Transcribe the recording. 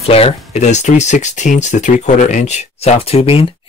Flare. It is 3/16 to 3/4 inch soft tubing.